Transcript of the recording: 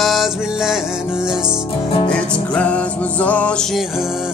relentless, its cries was all she heard.